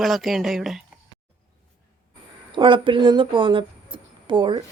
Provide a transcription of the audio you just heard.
ങ്ങളൊക്കെ ഉണ്ട് ഇവിടെ. വളപ്പിൽ നിന്ന് പോന്നപ്പോൾ.